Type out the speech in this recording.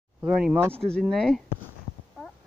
Are there any monsters in there?